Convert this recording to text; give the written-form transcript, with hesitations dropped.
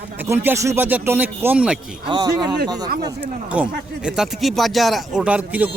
এখন কি আসলে বাজারটা অনেক কম নাকি? কম। তাতে কি বাজার ওটার কিরকম?